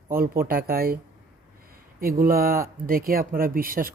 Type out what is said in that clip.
অল্প টাকায়, এগুলা দেখে আপনারা বিশ্বাস।